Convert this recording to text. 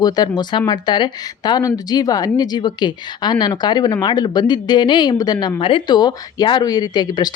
ಮೋಸ ಮಾಡ್ತಾರೆ. ತಾನೊಂದು ಜೀವ ಅನ್ಯ ಜೀವಕ್ಕೆ ನಾನು ಕಾರ್ಯವನ್ನು ಮಾಡಲು ಬಂದಿದ್ದೇನೆ ಎಂಬುದನ್ನು ಮರೆತು ಯಾರು ಈ ರೀತಿಯಾಗಿ ಭ್ರಷ್ಟ.